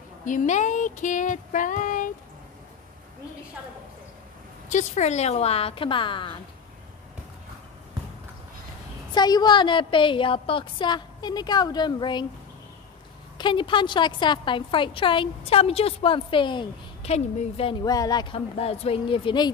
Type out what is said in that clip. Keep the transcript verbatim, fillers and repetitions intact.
You make it right. I'm gonna do shadow boxing. Just for a little while, come on. So you wanna be a boxer in the golden ring? Can you punch like South Bank freight train? Tell me just one thing. Can you move anywhere like hummingbird's wing if you need?